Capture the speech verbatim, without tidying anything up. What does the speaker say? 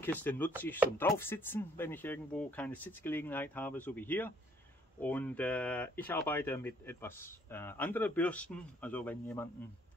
Kiste nutze ich zum Draufsitzen, wenn ich irgendwo keine Sitzgelegenheit habe, so wie hier. Und äh, ich arbeite mit etwas äh, anderen Bürsten. Also wenn jemanden